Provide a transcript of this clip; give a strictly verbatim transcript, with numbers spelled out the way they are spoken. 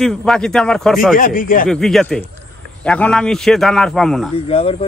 বাকিতে আমার খরচা হচ্ছে বিঘাতে, এখন আমি সে ধান আর পাবো না।